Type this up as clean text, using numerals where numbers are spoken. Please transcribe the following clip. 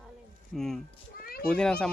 పుదీనా.